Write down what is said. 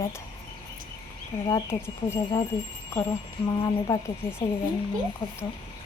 परत आत्याची पूजा झाली करून मग आम्ही बाकीचे सगळेजण मिळून करतो.